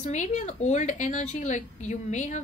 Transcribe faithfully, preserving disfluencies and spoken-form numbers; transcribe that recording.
Maybe an old energy, like you may have